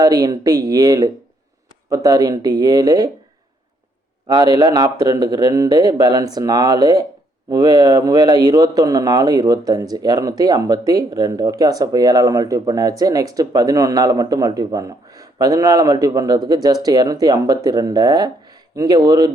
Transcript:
Into 7, 36 into 7, 6 ஏழா 42க்கு 2, balance 4, மூவேலா 21, 4 25, 252. Okay, so இப்போ ஏழால் multiply பண்ணியாச்சு. நெக்ஸ்ட்டு 11ஆல் மட்டும் மல்டிப்ளை பண்ணணும். 11ஆல் மல்டிப்ளை பண்ணுறதுக்கு ஜஸ்ட் 252ஐ இங்கே ஒரு.